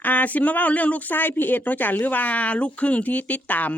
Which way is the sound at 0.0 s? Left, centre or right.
Left.